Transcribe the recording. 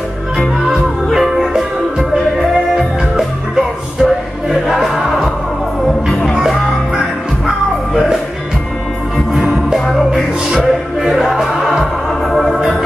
We're gonna straighten it out. All night long, baby. Why don't we straighten it out?